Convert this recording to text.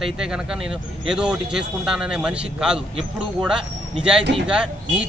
అయితే కనుక నేను ఏదో ఒకటి చేసుకుంటాననే మనిషి కాదు. ఎప్పుడూ కూడా నిజాయితీగా.